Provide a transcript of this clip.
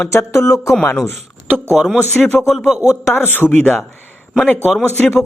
75 লক্ষ মানুষ। তো কর্মশ্রী প্রকল্প ও তার সুবিধা, মানে কর্মশ্রী।